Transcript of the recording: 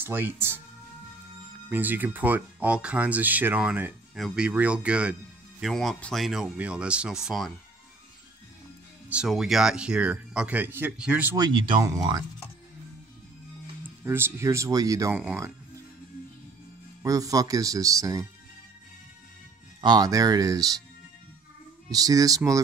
Slate. Means you can put all kinds of shit on it. It'll be real good. You don't want plain oatmeal. That's no fun. So we got here. Okay, here's what you don't want. Here's what you don't want. Where the fuck is this thing? Ah, there it is. You see this mother?